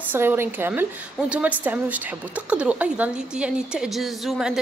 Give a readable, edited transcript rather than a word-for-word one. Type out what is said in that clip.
صغيورين كامل، وأنتم تستعملوا واش تحبوا. تقدروا أيضا اللي يعني تعجز وما عندها.